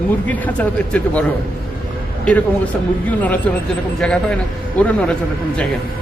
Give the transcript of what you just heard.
মুরগির খাঁচা এর চেয়ে বড় হয়, এরকম অবস্থা। মুরগিও নড়াচড়ার যেরকম জায়গা পায় না, ওরও নড়াচড়ার কোনো জায়গা নেই।